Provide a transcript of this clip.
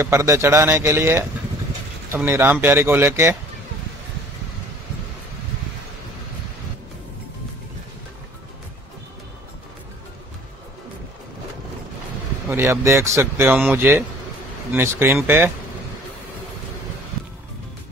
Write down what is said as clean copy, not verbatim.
पर्दे चढ़ाने के लिए अपनी राम प्यारी को लेके। और ये आप देख सकते हो मुझे अपनी स्क्रीन पे।